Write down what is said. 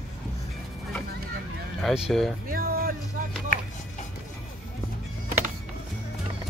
Ayşe.